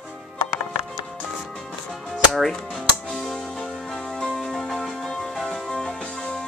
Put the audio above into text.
Sorry.